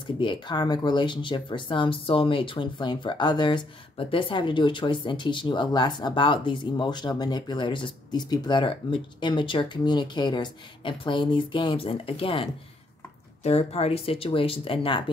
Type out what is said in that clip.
Could be a karmic relationship for some, soulmate, twin flame for others. But this having to do with choices and teaching you a lesson about these emotional manipulators, these people that are immature communicators and playing these games. And again, third party situations and not being